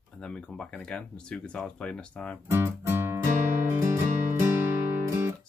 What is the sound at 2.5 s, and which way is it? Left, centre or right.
Music, right.